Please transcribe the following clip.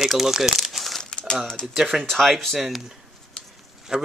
Take a look at the different types, and I